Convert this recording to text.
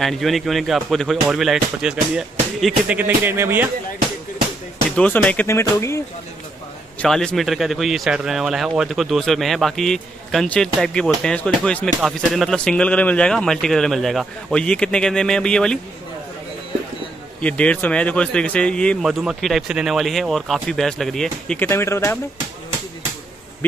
And unique unique आपको देखो और भी लाइट्स परचेज करनी है। ये कितने कितने की रेट में है भैया? ये 200 में। कितने मीटर होगी? 40 मीटर का देखो ये सेट रहने वाला है। और देखो 200 में है। बाकी कंचे टाइप के बोलते हैं इसको। देखो इसमें काफ़ी सारे मतलब सिंगल कलर मिल जाएगा, मल्टी कलर मिल जाएगा। और ये कितने कितने में है भैया वाली? ये 150 में है। देखो इस तरीके से ये मधुमक्खी टाइप से देने वाली है और काफ़ी बेस्ट लग रही है। ये कितना मीटर बताया आपने?